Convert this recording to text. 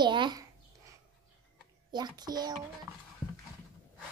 Je? Jaký je ona?